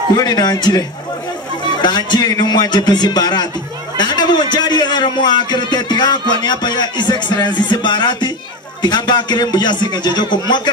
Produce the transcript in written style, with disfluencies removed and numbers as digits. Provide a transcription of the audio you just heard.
Kweli nanchire. Nanchire inu mwanchete Simba Arati. Naende Bonchari nere mwaakerete tiga nkwanie hapa ya His Excellency Simba Arati, tiga mbakere mbuya ase eng'encho yokomwakera.